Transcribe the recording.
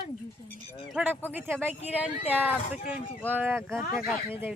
થોડાક પગથિયા બાકી રહ્યા ને ત્યાં પછી એમ થયું કે હવે ઘર ભેગા થઈ જાય.